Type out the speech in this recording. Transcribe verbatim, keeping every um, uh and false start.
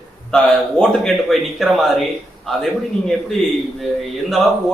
த- ஓட்டு கேட்டு போய் நிக்கிற மாதிரி, அதை எப்படி நீங்க எப்படி எந்த அளவுக்கு?